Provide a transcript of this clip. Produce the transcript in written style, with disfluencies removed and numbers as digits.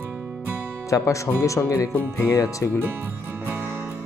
চাপার সঙ্গে সঙ্গে দেখুন ভেঙে যাচ্ছে এগুলো।